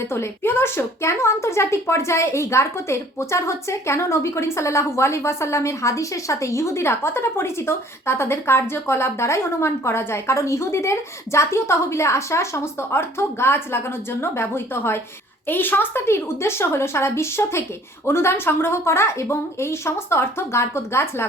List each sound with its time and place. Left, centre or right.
0.1 s a woman's voice: left